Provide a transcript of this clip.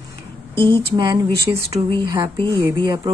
Each man wishes to be happy, ये भी।